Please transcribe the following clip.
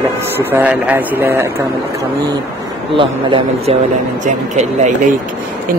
له الشفاء العاجل يا أكرم الأكرمين. اللهم لا ملجأ ولا منجا منك إلا إليك.